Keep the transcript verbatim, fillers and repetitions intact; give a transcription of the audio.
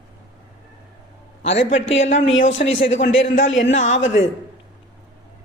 அதை பற்றியெல்லாம் நீ யோசனை செய்து கொண்டிருந்தால் என்ன ஆவது?